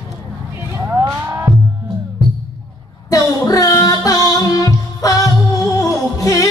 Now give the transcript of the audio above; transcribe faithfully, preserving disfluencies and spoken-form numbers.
เจ้าราต้องเฝ้า คิ